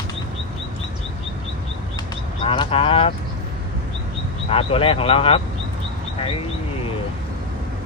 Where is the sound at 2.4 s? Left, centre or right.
Left.